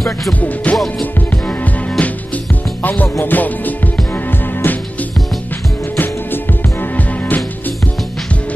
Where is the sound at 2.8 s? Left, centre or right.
Left.